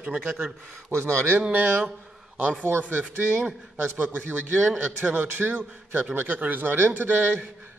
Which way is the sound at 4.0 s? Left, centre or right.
Right.